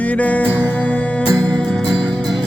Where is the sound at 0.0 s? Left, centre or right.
Left.